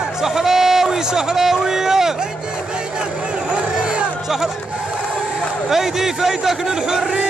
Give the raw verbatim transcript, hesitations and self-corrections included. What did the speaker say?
صحراوي صحراوية. أيدي فيدك للحرية. صحر أيدي فيدك للحرية.